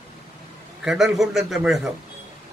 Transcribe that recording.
கடல் கொண்ட தமிழகம்.